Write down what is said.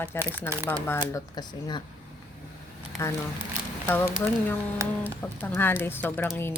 Kacharis nagbabalot kasi nga ano, tawag doon yung pagtanghali, sobrang init.